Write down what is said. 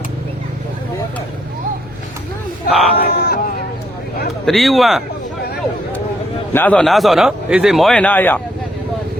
ဟာ 3-1 နားစောနားစောနော်အေးစေမောရင်နားရ။